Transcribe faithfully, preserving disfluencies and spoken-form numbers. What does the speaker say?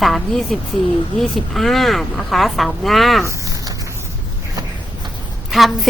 สาม ยี่สิบสี่ ยี่สิบห้า นะคะสามหน้า ทำ